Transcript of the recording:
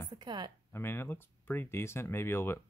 The cut. I mean, it looks pretty decent. Maybe a little bit.